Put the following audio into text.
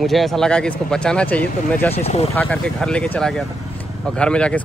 मुझे ऐसा लगा कि इसको बचाना चाहिए, तो मैं जस्ट इसको उठा करके घर लेके चला गया था और घर में जाके।